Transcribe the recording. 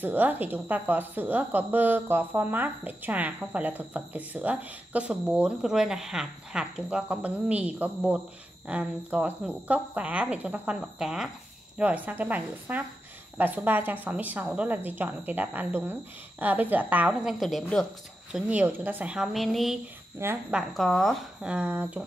Sữa thì chúng ta có sữa, có bơ, có phô mát, vậy trà không phải là thực phẩm từ sữa. Câu số 4, grain là hạt, hạt chúng ta có bánh mì, có bột, có ngũ cốc, cá, vậy chúng ta khoanh vào cá. Rồi sang cái bài ngữ pháp, bài số 3 trang 66, đó là gì? Chọn cái đáp án đúng. Bây giờ táo là danh từ đếm được, số nhiều chúng ta sẽ how many nhá. Bạn có chúng.